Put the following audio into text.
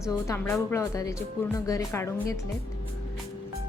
जो तांबडा भोपळा होता त्याचे पूर्ण गरे काढून घेतलेत.